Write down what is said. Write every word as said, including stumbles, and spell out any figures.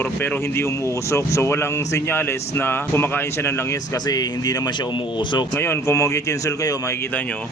Pero hindi umuusok. So walang senyales na kumakain siya ng langis kasi hindi naman siya umuusok. Ngayon, kung mag-change oil kayo, makikita nyo.